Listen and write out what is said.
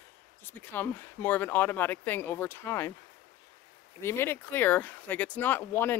just become more of an automatic thing over time. And he made it clear, like, it's not one and